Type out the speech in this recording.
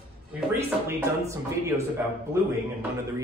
We've recently done some videos about bluing, and one of the